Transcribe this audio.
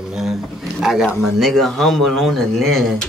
Man. I got my nigga Humble on the land.